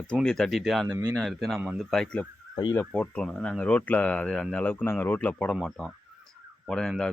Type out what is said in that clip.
தூண்டியை தட்டிட்டு அந்த மீனை எடுத்து நம்ம வந்து பையில் போட்டுறணும். நாங்கள் ரோட்டில் அது அந்த அளவுக்கு நாங்கள் ரோட்டில் போட மாட்டோம். உடனே இந்த.